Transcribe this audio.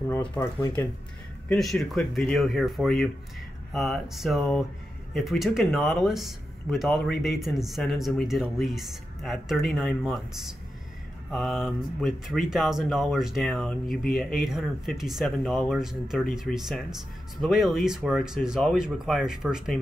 From Northpark Lincoln. I'm going to shoot a quick video here for you. So if we took a Nautilus with all the rebates and incentives and we did a lease at 39 months, with $3,000 down, you'd be at $857.33. So the way a lease works is always requires first payment.